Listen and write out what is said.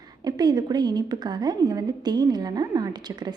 இப்போ இது கூட இனிப்புக்காக நீங்கள் வந்து தேன் இல்லைன்னா நாட்டு சக்கரை.